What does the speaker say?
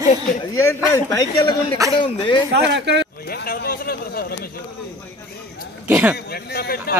అది ఏంట్రా, పైకి వెళ్ళకుండా ఇక్కడే ఉంది.